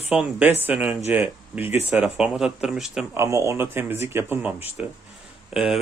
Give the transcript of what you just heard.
Son 5 sene önce bilgisayara format attırmıştım ama onda temizlik yapılmamıştı.